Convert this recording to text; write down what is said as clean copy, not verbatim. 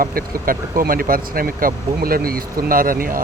కాంప్లెక్స్లు కట్టుకోమని పారిశ్రామిక భూములను ఇస్తున్నారని.